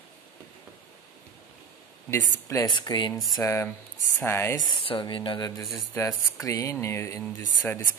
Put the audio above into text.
Display screen's size. So we know that this is the screen. In this display.